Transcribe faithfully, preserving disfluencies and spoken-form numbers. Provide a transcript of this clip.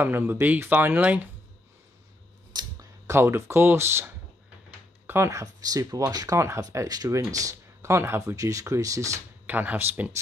Number B, finally. Cold, of course. Can't have superwash, can't have extra rinse, can't have reduced creases, can have spin.